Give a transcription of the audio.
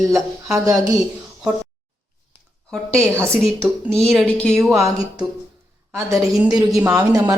ಹಾಗಾಗಿ ಹೊಟ್ಟೆ ಹಸಿದಿತ್ತು, ನೀರಡಿಕೆಯೂ ಆಗಿತ್ತು. ಆದರೆ ಹಿಂದಿರುಗಿ ಮಾವಿನ ಮರ.